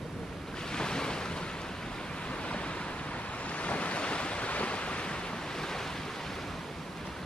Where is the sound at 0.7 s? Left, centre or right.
Centre.